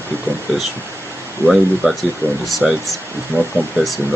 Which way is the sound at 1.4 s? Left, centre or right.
Centre.